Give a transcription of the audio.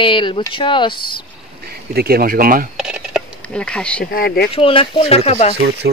বুঝছস? এটা কি মাংস কাম্মা? খাসি। শোনা কোনটা খাবা?